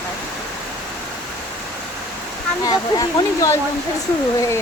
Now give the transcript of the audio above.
আমি তো এখনই জল জমতে শুরু হয়ে।